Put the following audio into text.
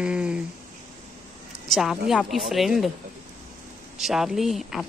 Charlie आपकी friend, Charlie.